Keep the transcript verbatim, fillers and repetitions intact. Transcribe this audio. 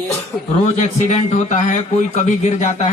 रोज accident होता है, कोई कभी गिर जाता है।